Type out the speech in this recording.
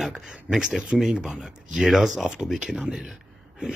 Մենք ստեղծում էինք բանը, Երազ ավտոմեքենաները։